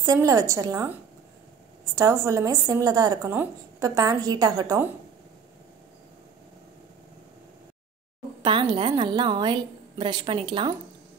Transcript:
சிம்மில் வச்சிடலாம். ஸ்டவ் ஃபுல்லுமே சிம்மில் தான் இருக்கணும். இப்போ பேன் ஹீட் ஆகட்டும். பேனில் நல்லா ஆயில் ப்ரஷ் பண்ணிக்கலாம்.